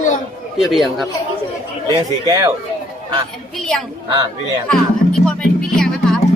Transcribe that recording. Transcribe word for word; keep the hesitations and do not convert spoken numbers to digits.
พี่เรียงครับ เรียงสีแก้ว อ่ะ พี่เลียง อ่ะพี่เรียง ค่ะ อีกคนเป็นพี่เลียงนะคะ